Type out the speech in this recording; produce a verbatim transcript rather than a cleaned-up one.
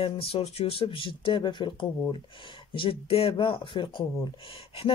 من سورة يوسف جذابة في القبول، جذابة في القبول. حنا.